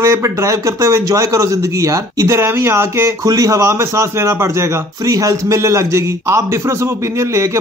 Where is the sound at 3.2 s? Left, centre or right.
Right.